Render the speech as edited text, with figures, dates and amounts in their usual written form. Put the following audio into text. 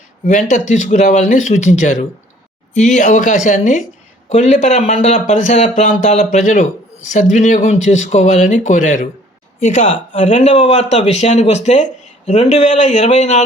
వెంట తీసుకురావాలని సూచించారు. ఈ అవకాశాన్ని కొల్లిపర మండల పరిసర ప్రాంతాల ప్రజలు సద్వినియోగం చేసుకోవాలని కోరారు. ఇక రెండవ వార్త విషయానికి వస్తే, 2024.